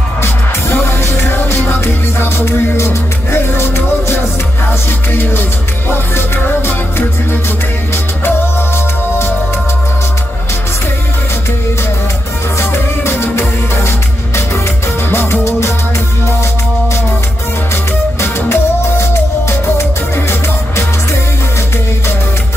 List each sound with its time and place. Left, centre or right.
0.2 s music: left
12.5 s music: left
18.2 s music: left